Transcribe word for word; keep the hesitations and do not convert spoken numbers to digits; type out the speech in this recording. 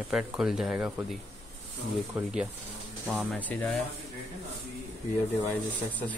IPad खुल जाएगा खुद ही। ये खुल गया, वहाँ मैसेज आया, your device is success.